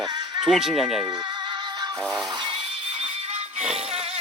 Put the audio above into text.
좋은 식량이야 이거. 아.